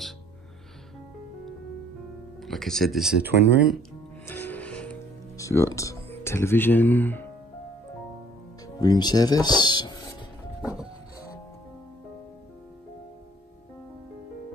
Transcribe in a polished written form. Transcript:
Like I said, this is a twin room. So we've got television, room service.